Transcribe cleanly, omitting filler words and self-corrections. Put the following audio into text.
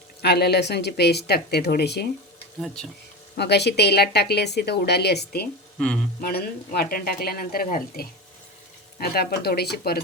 आलं लसूणची पेस्ट टाकते थोडीशी. मग अशी तेलात टाकली असती तर उडाली असती, म्हणून वाटण टाकल्यानंतर घालते. आता आपण थोडीशी परत.